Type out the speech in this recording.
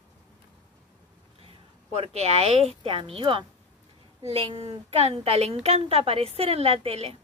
Porque a este amigo le encanta aparecer en la tele.